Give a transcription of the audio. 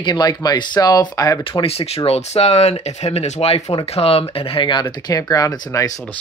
Like myself, I have a 26-year-old son. If him and his wife want to come and hang out at the campground, it's a nice little